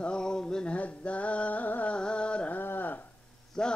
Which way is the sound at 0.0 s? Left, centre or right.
Centre.